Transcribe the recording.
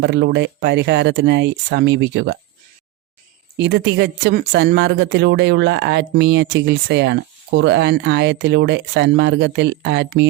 നമ്പറിലൂടെ പരിഹാരത്തിനായി സമീപിക്കുക. ഇത് തികച്ചും സന്മാർഗത്തിലൂടെയുള്ള ആത്മീയ ചികിത്സയാണ്. ഖുർആൻ ആയത്തിലൂടെ സന്മാർഗത്തിൽ ആത്മീയ.